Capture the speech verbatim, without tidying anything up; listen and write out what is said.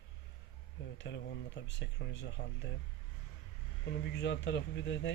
E, telefonla tabi senkronize halde. Bunun bir güzel tarafı bir de ne?